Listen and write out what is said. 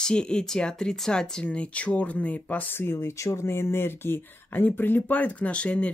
Все эти отрицательные черные посылы, черные энергии, они прилипают к нашей энергии.